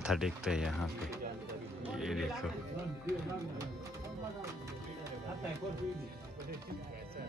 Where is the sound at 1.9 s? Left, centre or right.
Centre.